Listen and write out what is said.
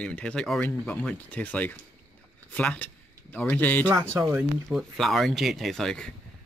Even taste like orange, but much. It tastes like flat orangeade. Flat orange, but flat orange. It tastes like.